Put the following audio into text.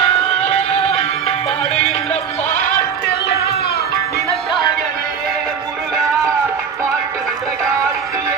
பாடுகின்ற பாட்டெல்லாம் நினக்காகவே முருகா, பார்க்கின்ற காட்சி.